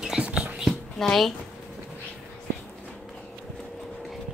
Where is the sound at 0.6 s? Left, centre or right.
Centre.